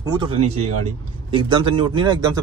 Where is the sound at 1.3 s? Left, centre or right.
Centre.